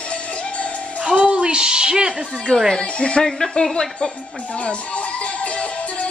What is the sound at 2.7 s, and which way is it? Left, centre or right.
Speech, centre.